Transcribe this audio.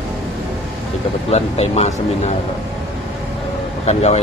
Jadi kebetulan tema seminar Pekan Gawai.